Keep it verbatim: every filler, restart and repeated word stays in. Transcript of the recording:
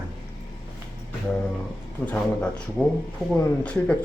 어, 좀 작은 건 낮추고 폭은 칠백.